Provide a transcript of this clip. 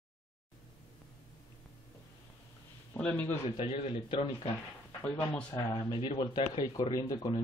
Hola amigos del taller de electrónica, hoy vamos a medir voltaje y corriente con el